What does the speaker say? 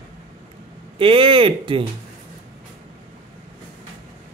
8.